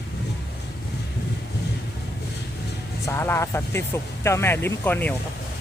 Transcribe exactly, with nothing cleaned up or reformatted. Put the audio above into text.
ศาลาสันติสุขเจ้าแม่ลิ้มกอเหนียวครับ